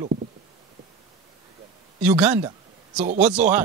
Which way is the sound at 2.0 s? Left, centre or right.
Centre.